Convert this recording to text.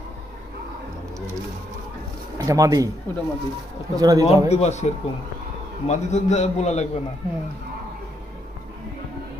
এটা মাদি। ওটা মাদি। জোড়া দিতে হবে। দিবা সেরকম মাদি তো বলা লাগবে না। হুম।